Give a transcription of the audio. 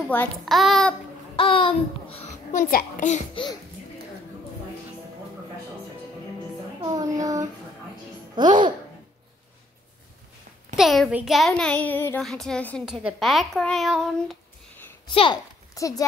What's up? One sec. Oh no. There we go. Now you don't have to listen to the background. So, today.